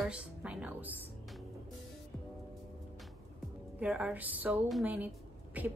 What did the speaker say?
First, my nose. There are so many people.